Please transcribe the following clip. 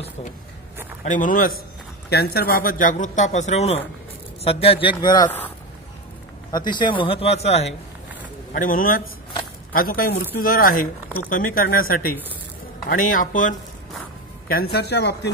असतो आणि म्हणूनच कॅन्सरबाबत जागरूकता पसरवणं सध्या जगभरात अतिशय महत्त्वाचं आहे. आणि म्हणूनच हा जो काही मृत्यूदर आहे तो कमी करण्यासाठी आणि आपण कॅन्सरच्या बाबतीत.